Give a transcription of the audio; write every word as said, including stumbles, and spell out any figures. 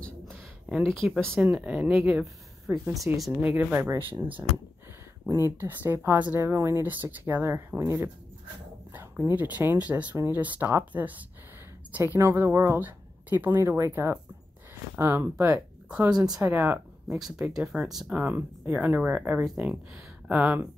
And to keep us in uh, negative frequencies and negative vibrations. And we need to stay positive, and we need to stick together. We need to, we need to change this. We need to stop this. It's taking over the world. People need to wake up. Um, but clothes inside out makes a big difference. Um, your underwear, everything. Um,